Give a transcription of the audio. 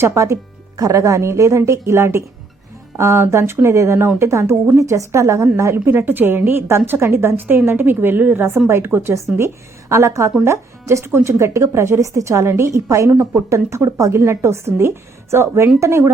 చపాతీ కర్ర కానీ లేదంటే ఇలాంటి దంచుకునేది ఏదైనా ఉంటే దాంతో ఊరిని జస్ట్ అలాగా నలిపినట్టు చేయండి, దంచకండి. దంచితే ఏంటంటే మీకు వెల్లుల్లి రసం బయటకు వచ్చేస్తుంది. అలా కాకుండా జస్ట్ కొంచెం గట్టిగా ప్రెషర్ ఇస్తే చాలండి, ఈ పైన ఉన్న పొట్టంతా కూడా పగిలినట్టు వస్తుంది. సో వెంటనే కూడా